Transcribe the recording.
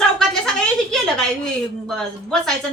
चौकातले सगळे हे केलं काय बसायचं.